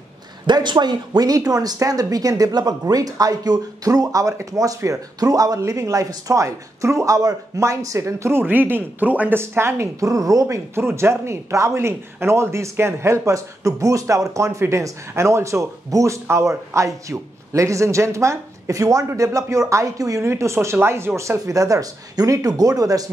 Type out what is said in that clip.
That's why we need to understand that we can develop a great IQ through our atmosphere, through our living lifestyle, through our mindset, and through reading, through understanding, through roaming, through journey, traveling, and all these can help us to boost our confidence and also boost our IQ. Ladies and gentlemen, if you want to develop your IQ, you need to socialize yourself with others. You need to go to others.